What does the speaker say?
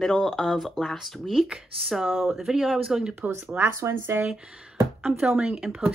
Middle of last week. So the video I was going to post last Wednesday, I'm filming and posting.